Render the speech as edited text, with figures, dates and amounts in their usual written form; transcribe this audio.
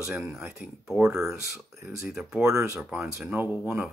In, I think, Borders. It was either Borders or Barnes & Noble, one of